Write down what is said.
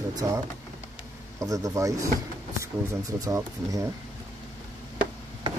The top of the device screws into the top from here.